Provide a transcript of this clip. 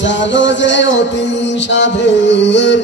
আলো যে অতি সাধের।